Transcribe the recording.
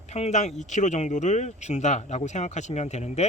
평당 2kg 정도를 준다라고 생각하시면 되는데,